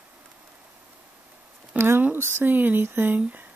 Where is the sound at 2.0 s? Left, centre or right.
Right.